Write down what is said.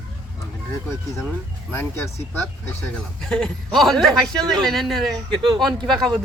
রে কই কি জানুন, মাইনকার সিপাত ফাইসা গেলাম। অন যে ফাইসা যাইলেন এনে রে, অন কিবা খাবো।